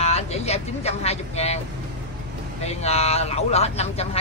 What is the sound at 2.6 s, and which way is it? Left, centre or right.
Speech, centre.